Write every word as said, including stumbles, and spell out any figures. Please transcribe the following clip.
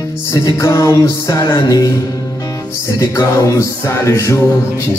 C'était comme ça la nuit, c'était comme ça le jour. Tu ne